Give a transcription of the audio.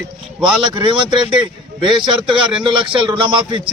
వాళ్ళకు రేవంత్ రెడ్డి బేషరతుగా 2 లక్షల రుణమాఫీ.